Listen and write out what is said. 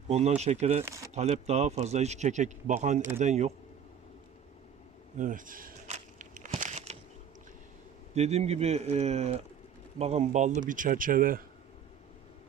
Ondan şekere talep daha fazla. Hiç kekek bakan eden yok. Evet. Dediğim gibi bakın ballı bir çerçeve.